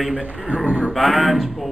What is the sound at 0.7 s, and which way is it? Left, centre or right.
Speech, right.